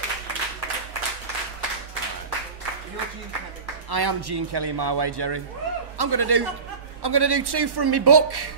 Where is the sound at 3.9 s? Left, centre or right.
Right.